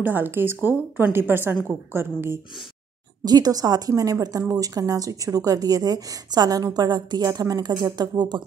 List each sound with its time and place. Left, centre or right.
0.0 s a woman's voice: right
3.3 s a woman's voice: right